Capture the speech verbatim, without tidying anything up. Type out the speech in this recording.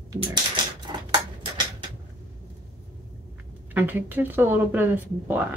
There. And take just a little bit of this black.